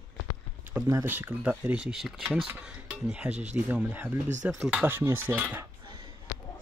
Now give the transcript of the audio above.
عندنا هذا الشكل الدائري جاي شكل شمس، يعني حاجة جديدة ومليحه بزاف، 1300 السعر تاعها.